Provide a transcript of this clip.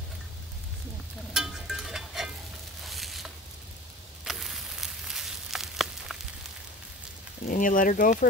And then you let her go for